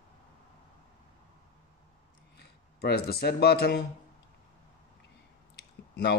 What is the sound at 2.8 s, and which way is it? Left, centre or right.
Speech, left.